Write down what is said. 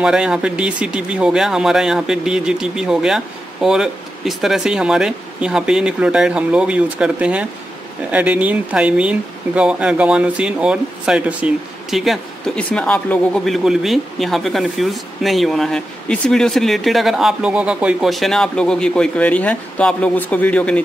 हमारा यहाँ पे DCTP हो गया, हमारा यहाँ पे DGTP हो गया, और इस तरह से ही हमारे यहाँ पे ये न्यूक्लियोटाइड हम लोग यूज करते हैं, एडेनिन, थाइमिन, गवानोसिन और साइटोसिन। ठीक है, तो इसमें आप लोगों को बिल्कुल भी यहाँ पे कंफ्यूज नहीं होना है। इस वीडियो से रिलेटेड अगर आप लोगों का कोई क्वेश्चन है, आप लोगों की कोई क्वेरी है, तो आप लोग उसको वीडियो के नीचे।